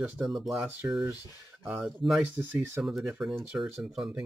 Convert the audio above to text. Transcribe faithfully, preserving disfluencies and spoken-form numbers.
Just done the blasters. Uh, nice to see some of the different inserts and fun things.